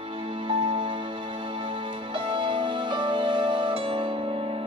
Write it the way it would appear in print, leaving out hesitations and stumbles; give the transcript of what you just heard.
(no speech)